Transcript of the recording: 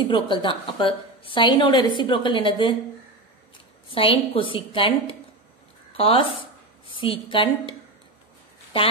Reciprocal தான். அப்ப சைனோட reciprocal என்னது? Sine cosecant, cos secant.